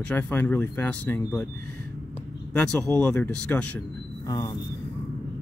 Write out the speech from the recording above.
Which I find really fascinating, but that's a whole other discussion.